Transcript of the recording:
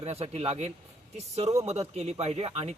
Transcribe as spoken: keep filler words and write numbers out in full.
करण्यासाठी लागेल ती सर्व मदत केली पाहिजे आणि.